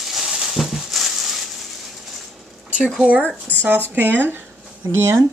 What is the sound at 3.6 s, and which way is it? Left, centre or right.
Speech, right.